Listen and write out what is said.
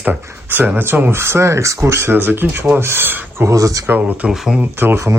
Так, все, на цьому все. Екскурсія закінчилась. Кого зацікавило, телефонуйте.